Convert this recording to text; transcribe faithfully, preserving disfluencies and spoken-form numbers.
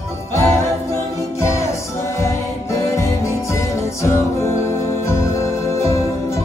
Fire from your gaslight, burning me till it's over.